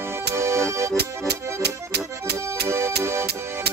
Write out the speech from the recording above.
(no speech)